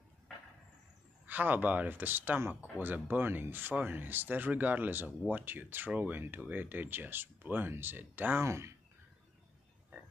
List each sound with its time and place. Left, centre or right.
1.2 s speech: right
8.5 s speech: right